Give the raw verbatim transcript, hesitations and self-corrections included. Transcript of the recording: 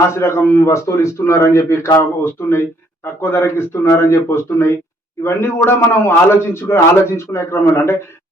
నాసిరకం వస్తువులు ఇస్తున్నారని చెప్పి కా వస్తున్నాయి, తక్కువ ధరకి ఇస్తున్నారని చెప్పి వస్తున్నాయి. ఇవన్నీ కూడా మనం ఆలోచించుకునే ఆలోచించుకునే క్రమంలో అంటే.